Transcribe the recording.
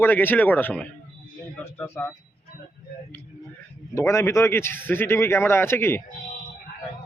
করে গেছিলে কটার সময়? এই 10টা 7। দোকানের ভিতরে কি সিসিটিভি ক্যামেরা আছে কি?